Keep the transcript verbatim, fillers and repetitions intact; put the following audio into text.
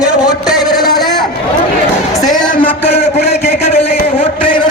ஒற்றை விரலால சேலம் மக்களோட குரல் கேட்கவில்லையே. ஒற்றை.